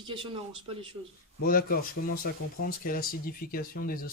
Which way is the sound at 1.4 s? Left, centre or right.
Left.